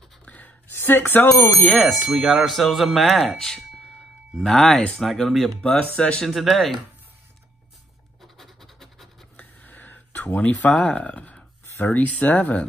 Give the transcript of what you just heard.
6. Oh, yes, we got ourselves a match. Nice. Not going to be a bust session today. 25, 37.